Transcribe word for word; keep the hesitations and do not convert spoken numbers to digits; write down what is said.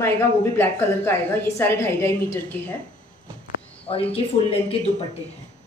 आएगा वो भी ब्लैक कलर का आएगा। ये सारे ढाई ढाई मीटर के हैं और इनके फुल लेंथ के दुपट्टे हैं।